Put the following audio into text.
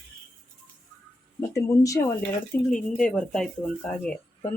ಮತ್ತು ಮುಂಚೆ ಒಂದು 2 ತಿಂಗಳು ಹಿಂದೆ ಬರ್ತಾಯಿತ್ತು ಒಂದು ಕಾಗೆ. ಬಂದು.